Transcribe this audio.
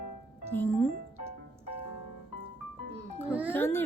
응? 그렇게 한 입.